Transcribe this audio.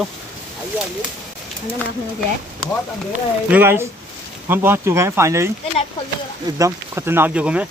आइए आइए। बहुत अंधेरा है। ये गाइस हम पहुंच चुके हैं फाइनली एकदम खतरनाक जगह में।